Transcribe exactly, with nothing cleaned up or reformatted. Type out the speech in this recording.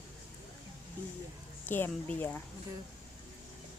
เบียร์ แกมเบียร์ เด้อ.